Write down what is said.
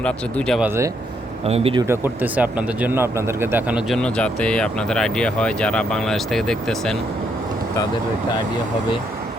রাত্রে 2টা বাজে। আমি ভিডিওটা করতেছি আপনাদের জন্য, আপনাদেরকে দেখানোর জন্য, যাতে আপনাদের আইডিয়া হয়। যারা বাংলাদেশ থেকে দেখতেছেন তাদের একটা আইডিয়া হবে।